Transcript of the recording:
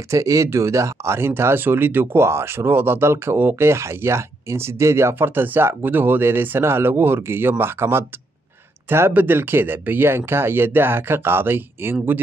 Eedooda arrintaasoo liddi ku ah shuruucda dalka oo qeexaya in 48 saac gudahood eedeysanaha lagu horgeeyo maxkamad. Taa beddelkeeda, bayaanka ayaa daaha ka qaaday in guddi.